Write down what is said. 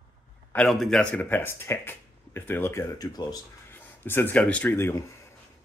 I don't think that's going to pass tech if they look at it too close. It said it's got to be street legal.